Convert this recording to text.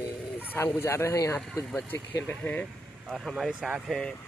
शाम गुजार रहे हैं। यहाँ पे कुछ बच्चे खेल रहे हैं और हमारे साथ हैं।